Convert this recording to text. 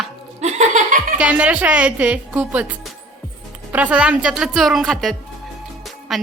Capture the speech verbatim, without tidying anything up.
Camera shy येते खूपच. प्रसाद आमच्यातलं चोरून खात्यात.